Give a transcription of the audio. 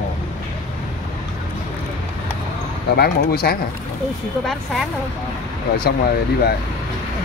Là bán mỗi buổi sáng hả? Tôi chỉ có bán sáng thôi. Rồi xong rồi đi về.